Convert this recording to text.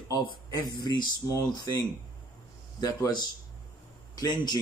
Of every small thing that was clinging.